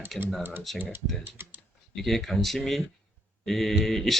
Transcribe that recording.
않겠나라는 생각도 해집니다. 이게 관심이.